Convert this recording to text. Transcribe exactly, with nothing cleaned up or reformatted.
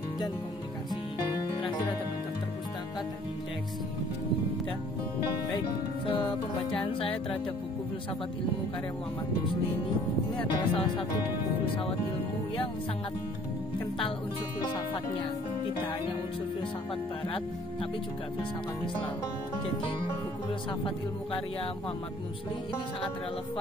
dan komunikasi. Terakhir ada daftar pustaka dan indeks. Udah. Baik, pembacaan saya terhadap buku Filsafat Ilmu karya Muhammad Muslih ini, ini adalah salah satu buku filsafat ilmu yang sangat kental unsur filsafatnya. Tidak hanya unsur filsafat barat, tapi juga filsafat Islam. Jadi buku filsafat ilmu karya Muhammad Muslih ini sangat relevan.